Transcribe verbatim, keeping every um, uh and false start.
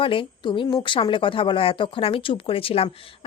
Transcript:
বলে, তুমি মুখ সামলে কথা বলো, এতক্ষণ আমি চুপ করেছিলাম।